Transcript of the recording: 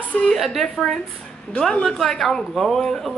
See a difference? Do I look like I'm glowing a